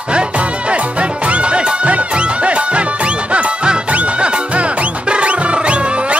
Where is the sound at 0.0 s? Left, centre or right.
Right.